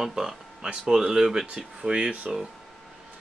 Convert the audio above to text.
But I spoiled it a little bit for you, so.